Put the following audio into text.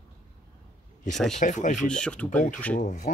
Ils sont très fragiles. Il faut surtout pas les toucher.